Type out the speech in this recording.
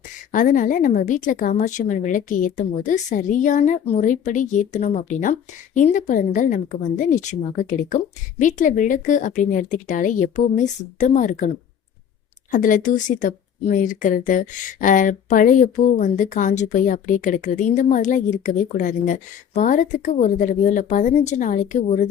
அதனால நம்ம வீட்டில் காமாட்சி அம்மன் விளக்கு ஏற்றும் போது சரியான முறைப்படி ஏற்றணும் அப்படின்னா இந்த பலன்கள் நமக்கு வந்து நிச்சயமாக கிடைக்கும். வீட்டில் விளக்கு அப்படின்னு எடுத்துக்கிட்டாலே எப்பவுமே சுத்தமாக இருக்கணும். அதில் தூசி இருக்கிறது, பழைய பூ வந்து காஞ்சு போய் அப்படியே கிடக்கிறது, இந்த மாதிரிலாம் இருக்கவே கூடாதுங்க. வாரத்துக்கு ஒரு தடவையோ இல்லை 15 நாளைக்கு ஒரு